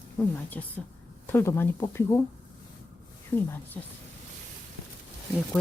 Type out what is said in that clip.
흉이 많이 졌어. 털도 많이 뽑히고 흉이 많이 졌어. 예,